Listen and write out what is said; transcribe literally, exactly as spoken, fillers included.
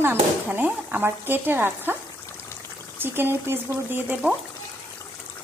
আমি এখানে আমার কেটে রাখা চিকেনের পিসগুলো দিয়ে দেব।